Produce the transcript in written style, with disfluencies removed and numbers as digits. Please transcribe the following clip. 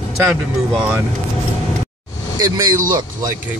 Time to move on. It may look like a